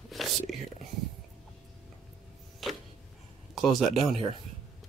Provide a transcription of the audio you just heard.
Let's see here. Close that down here.